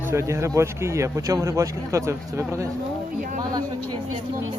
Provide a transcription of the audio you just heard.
Сьогодні грибочки є. По чому грибочки? Хто це? Це ви продаєте? Мала що чисте.